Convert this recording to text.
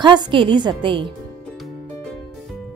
खास केली जाते.